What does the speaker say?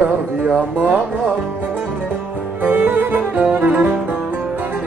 Καρδιά μάνα μου.